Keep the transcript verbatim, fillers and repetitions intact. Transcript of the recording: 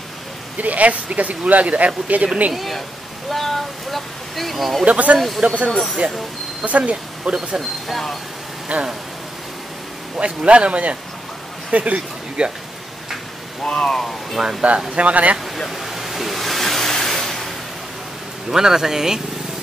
Jadi es dikasih gula gitu, air putih aja bening. Gula, gula putih. Oh, udah pesan, udah pesan Bu dia. Pesan dia. Oh, udah pesan. Nah. Oh, es gula namanya. Lucu juga. Wow. Mantap. Saya makan ya. Oke. Gimana rasanya ini?